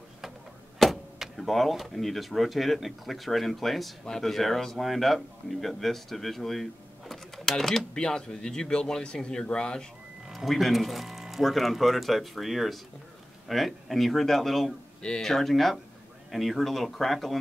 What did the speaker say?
Your bottle, and you just rotate it, and it clicks right in place. Get those arrows lined up, and you've got this to visually. Now, did you be honest with you? Did you build one of these things in your garage? We've been working on prototypes for years. All right, and you heard that little charging up, and you heard a little crackle in